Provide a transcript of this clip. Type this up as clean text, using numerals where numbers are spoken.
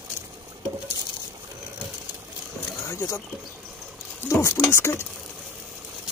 Где-то дров поискать.